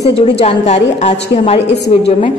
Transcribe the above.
से जुड़ी जानकारी आज की हमारी इस वीडियो में।